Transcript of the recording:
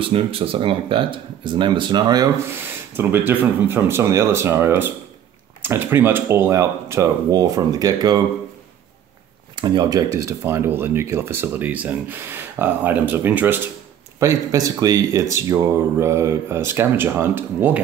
Nukes or something like that is the name of the scenario. It's a little bit different from some of the other scenarios. It's pretty much all out war from the get-go. And the object is to find all the nuclear facilities and items of interest. Basically, it's your scavenger hunt wargame.